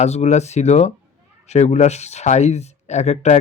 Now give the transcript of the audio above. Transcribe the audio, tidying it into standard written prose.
মাছগুলা ছিল সেগুলার সাইজ এক একটা।